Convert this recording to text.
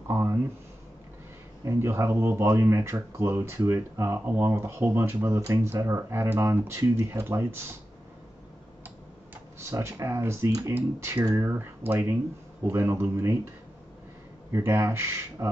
On, and you'll have a little volumetric glow to it, along with a whole bunch of other things that are added on to the headlights, such as the interior lighting will then illuminate your dash.